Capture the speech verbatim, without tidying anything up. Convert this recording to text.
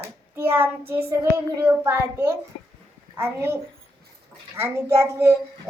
ती आमचे सगळे व्हिडिओ पाहते आणि आणि त्यातले.